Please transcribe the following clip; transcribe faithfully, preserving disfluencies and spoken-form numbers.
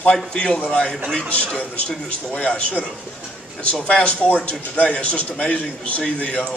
Quite feel that I had reached uh, the students the way I should have. And so fast forward to today, it's just amazing to see the uh,